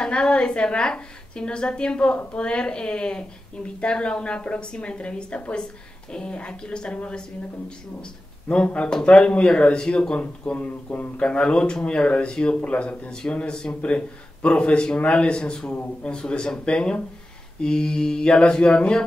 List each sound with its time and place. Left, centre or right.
0.0 s a woman's voice: centre; by 11.2 s left
11.2 s a woman's voice: left
13.3 s mantra: centre
13.7 s a woman's voice: left
15.0 s mantra: left
16.5 s a woman's voice: left
17.6 s mantra: centre